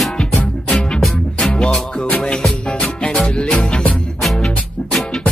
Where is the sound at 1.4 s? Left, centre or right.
Centre.